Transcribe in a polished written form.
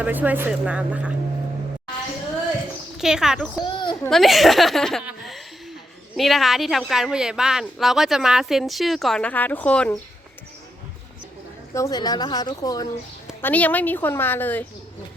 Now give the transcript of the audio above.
ไปช่วยเสิร์ฟน้ำนะคะ โอเคค่ะทุกคนตอนนี้ นี่นะคะที่ทำการผู้ใหญ่บ้าน เราก็จะมาเซ็นชื่อก่อนนะคะ ทุกคน ลงเสร็จแล้วนะคะ ทุกคน ตอนนี้ยังไม่มีคนมาเลย